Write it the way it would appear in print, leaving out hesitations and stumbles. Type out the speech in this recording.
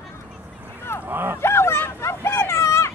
Joey, naar binnen!